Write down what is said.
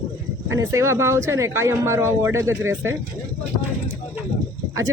અને સેવાભાવ છે ને કાયમ મારો આવો અડગ જ રહેશે. આજે.